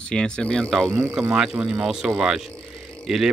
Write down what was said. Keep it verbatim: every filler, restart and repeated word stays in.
Consciência ambiental. Nunca mate um animal selvagem. Ele é